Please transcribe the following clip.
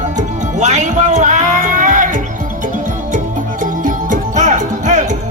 ไหวบ่ไหว เออเออ